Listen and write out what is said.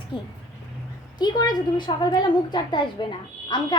কি কি করেছো তুমি? সকালবেলা মুখ চাটতে আসবে না আমাকে।